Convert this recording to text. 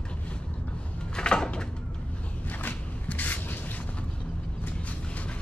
(no speech)